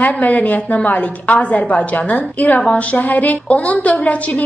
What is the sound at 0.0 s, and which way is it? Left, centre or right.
A woman's voice, left.